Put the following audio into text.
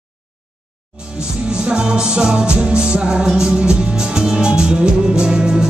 The sea's now salt and sand, baby.